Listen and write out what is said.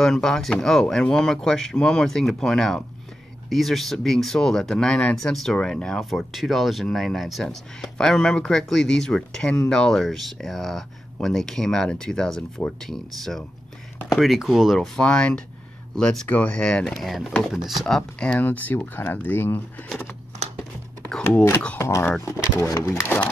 Unboxing. Oh, and one more question, one more thing to point out. These are being sold at the 99 cent store right now for $2.99. If I remember correctly, these were $10 when they came out in 2014. So, pretty cool little find. Let's go ahead and open this up and let's see what kind of thing cool car toy we got.